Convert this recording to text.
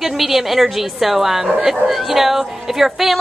Good medium energy. So if you know, if you're a family